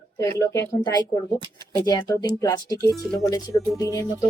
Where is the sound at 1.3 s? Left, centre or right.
Centre.